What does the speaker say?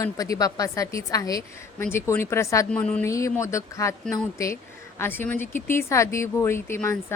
गणपती बाप्पासाठीच आहे. म्हणजे कोणी प्रसाद म्हणूनही मोदक खात नव्हते. अशी म्हणजे किती साधी भोळी ती माणसं.